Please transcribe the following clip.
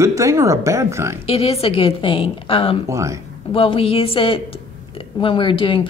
Good thing or a bad thing? It is a good thing. Why? Well, we use it when we're doing